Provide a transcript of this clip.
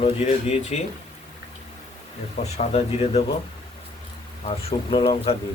জিরে দিয়েছি, এরপর সাদা জিরে দেব আর শুকনো লঙ্কা দিয়ে।